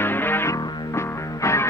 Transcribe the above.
(no speech)